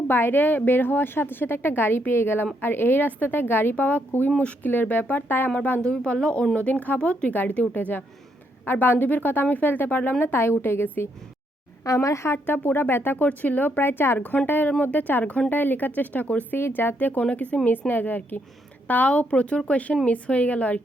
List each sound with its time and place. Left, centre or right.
0.1 s a woman's voice: left
3.8 s a woman's voice: left
4.7 s a woman's voice: left
5.8 s speech: centre
7.3 s a woman's voice: left
12.0 s a woman's voice: left
12.5 s a woman's voice: left
14.2 s a woman's voice: left
16.5 s a woman's voice: left
17.7 s a woman's voice: left